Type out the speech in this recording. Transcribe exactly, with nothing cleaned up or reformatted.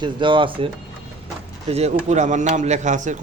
দেওয়া আছে, এই যে উপরে আমার নাম লেখা আছে।